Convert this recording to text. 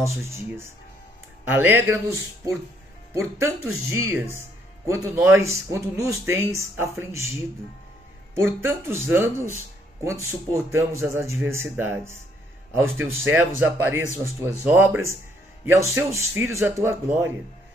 Nossos dias. Alegra-nos por tantos dias quanto nos tens afligido, por tantos anos quanto suportamos as adversidades. Aos teus servos apareçam as tuas obras e aos seus filhos a tua glória.